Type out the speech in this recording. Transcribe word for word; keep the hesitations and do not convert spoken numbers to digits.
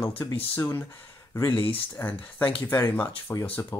To be soon released, and thank you very much for your support.